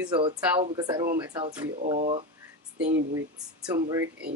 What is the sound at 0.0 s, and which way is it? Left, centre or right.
Speech, centre.